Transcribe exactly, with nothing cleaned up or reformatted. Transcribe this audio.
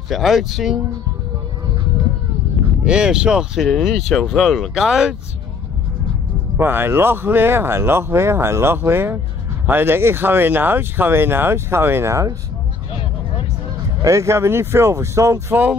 Eruit zien. Eerst zag hij er niet zo vrolijk uit. Maar hij lacht weer, hij lacht weer, hij lacht weer. Hij denkt, ik ga weer naar huis, ik ga weer naar huis, ik ga weer naar huis. Ik heb er niet veel verstand van.